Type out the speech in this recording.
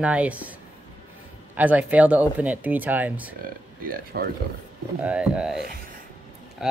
Nice. As I failed to open it 3 times. Yeah, that Charizard. Alright.